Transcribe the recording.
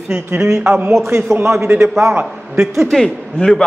Qui lui a montré son envie de départ, de quitter le.